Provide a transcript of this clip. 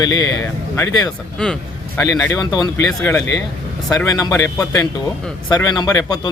ಅಲ್ಲಿ ನಡೀತಾ ಇದೆ ಸರ್. ಅಲ್ಲಿ ನಡೆಯುವಂಥ ಒಂದು ಪ್ಲೇಸ್ಗಳಲ್ಲಿ survey number 78, survey number 71.